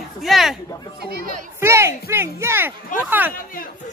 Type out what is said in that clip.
Yeah. Fling, fling, yeah. What?